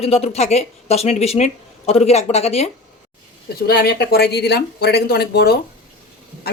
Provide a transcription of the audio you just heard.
যতটুকু থাকে 10 minute 20 minute অতটুকু রাখবো টাকা দিয়ে। তো চুলায় আমি একটা কড়াই দিয়ে দিলাম। কড়াইটা কিন্তু অনেক বড়। আমি